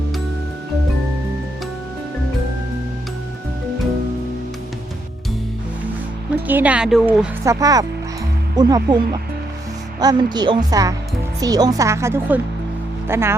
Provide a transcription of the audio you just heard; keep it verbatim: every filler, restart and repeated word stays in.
เมื่อกี้นาดูสภาพ อุณหภูมิ ว่ามันกี่องศา สี่องศาค่ะทุกคน แต่หนาว